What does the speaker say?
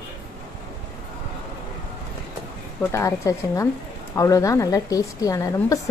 போட்டு அரைச்சாச்சுங்க. அவ்வளோதான். நல்லா டேஸ்டியான ரொம்ப.